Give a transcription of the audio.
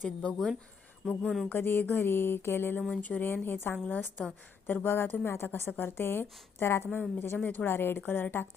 बघून. मग म्हणून कधी घरी केलेलं मंचुरियन हे चांगलं असतं. तर बघा तुम्ही आता कसं करते. तर आता माझी मम्मी त्याच्यामध्ये थोडा रेड कलर टाकते.